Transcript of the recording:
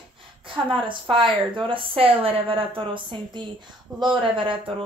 Come out as fire.